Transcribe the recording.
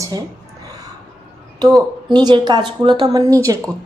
তো নিজের কাজগুলো তো আমার নিজের করতে।